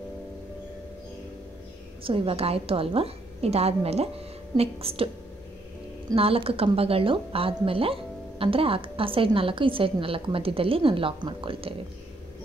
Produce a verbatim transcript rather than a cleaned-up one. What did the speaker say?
So ಇವಾಗ ಆಯಿತು ಅಲ್ವಾ? ಇದಾದಮೇಲೆ ನೆಕ್ಸ್ಟ್ ನಾಲ್ಕು ಕಂಬಗಳು ಆದಮೇಲೆ, ಅಂದರೆ ಆ ಸೈಡ್ ನಾಲ್ಕು, ಈ ಸೈಡ್ ನಾಲ್ಕು, ಮಧ್ಯದಲ್ಲಿ ನಾನು ಲಾಕ್ ಮಾಡ್ಕೊಳ್ತೇನೆ.